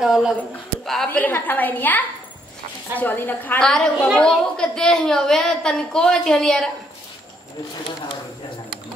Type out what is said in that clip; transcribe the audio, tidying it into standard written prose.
अलग। बाप रे। हथवा एनिया चली ना खा। अरे वो के देह हवे तनिको हनियारा।